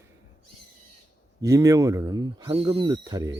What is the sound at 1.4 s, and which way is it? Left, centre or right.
Speech, centre.